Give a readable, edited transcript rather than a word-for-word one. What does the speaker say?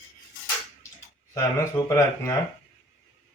செம்ம சூப்பராக இருக்குங்க.